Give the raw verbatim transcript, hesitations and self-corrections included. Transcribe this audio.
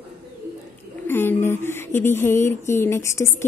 And ఇది హెయిర్కి, next skin.